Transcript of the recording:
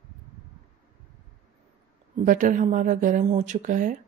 Butter हमारा गर्म हो चुका है।